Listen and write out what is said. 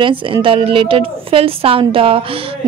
In the related field sound.